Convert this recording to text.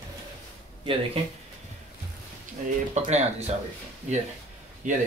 ये देखें, ये पकड़े हाजी साहब, ये।